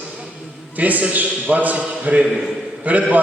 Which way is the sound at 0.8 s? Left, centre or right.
Right.